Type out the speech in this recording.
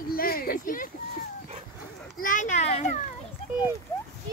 Leuk. Laila.